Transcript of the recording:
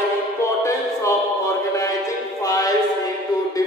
Importance of organizing files into